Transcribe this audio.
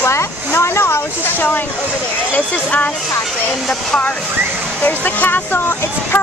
What? No, I know. I was just showing over there. This is us in the park. There's the castle. It's